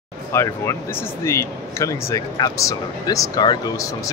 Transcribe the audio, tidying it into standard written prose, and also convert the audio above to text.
Hi everyone, this is the Koenigsegg Absolute. This car goes from